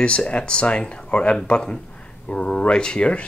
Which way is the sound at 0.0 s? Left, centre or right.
Left.